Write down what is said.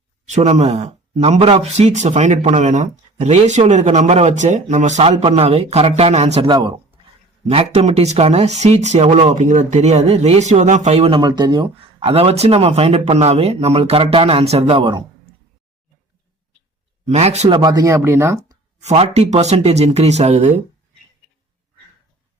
So நம்ம number of சீட்ஸை find out பண்ண வேணாம். ரேஷியோவில் இருக்க நம்பரை வச்சு நம்ம சால்வ் பண்ணாவே கரெக்டான ஆன்சர் தான் வரும். மேத்தமெட்டிக்ஸ்க்கான சீட்ஸ் எவ்வளோ அப்படிங்கிறது தெரியாது. ரேஷியோ தான் 5 நம்மளுக்கு தெரியும். அதை வச்சு நம்ம ஃபைண்ட் அவுட் பண்ணாவே நம்மளுக்கு கரெக்டான ஆன்சர் தான் வரும். மேக்ஸில் பார்த்தீங்க அப்படின்னா 40% இன்க்ரீஸ் ஆகுது.